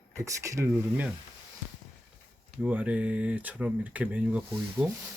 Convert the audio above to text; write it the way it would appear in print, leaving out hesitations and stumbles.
X키를 누르면 요 아래처럼 이렇게 메뉴가 보이고.